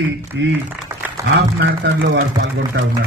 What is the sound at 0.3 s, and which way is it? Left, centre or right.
A man's voice, right.